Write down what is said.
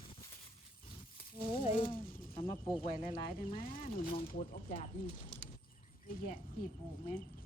เฮ้ย เอามาปลูกไว้หลายๆได้ไหมหนุนมองปลูกออกจากนี่ เยอะแยะที่ปลูกไหม